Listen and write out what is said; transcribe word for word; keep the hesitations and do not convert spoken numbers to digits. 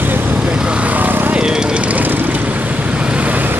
Hi.